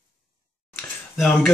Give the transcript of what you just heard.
Now I'm going